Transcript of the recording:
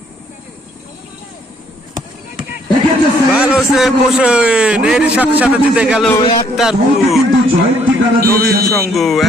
ভালো সেভ হোসেন, এর সাথে সাথে জিতে গেল একতারপুর কিন্তু জয়ের ঠিকানা নবীন সংঘ।